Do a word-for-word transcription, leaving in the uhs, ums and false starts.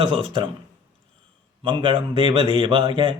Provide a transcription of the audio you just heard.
சோஸ்திரம். மங்களம் தேவதேவாய.